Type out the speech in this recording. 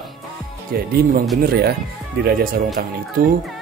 Jadi memang bener ya, di Raja Sarung Tangan itu